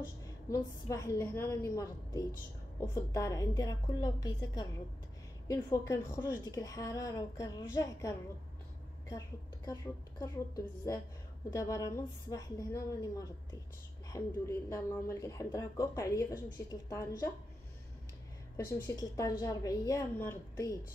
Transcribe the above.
من الصباح لهنا راني ما رديتش، وفي الدار عندي راه كل وقيته كنرد، une fois كنخرج ديك الحرارة وكنرجع كنرد كنرد كنرد كنرد بزاف. ودابا راه من الصباح لهنا راني ما رديتش، الحمد لله، اللهم لك الحمد. راه وقع ليا فاش مشيت لطنجه 4 أيام ما رديتش.